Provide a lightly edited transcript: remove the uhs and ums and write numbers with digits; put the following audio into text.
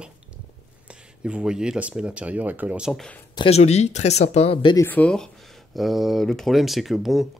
Et vous voyez la semelle intérieure à quoi elle ressemble. Très jolie, très sympa, bel effort. Le problème, c'est que bon,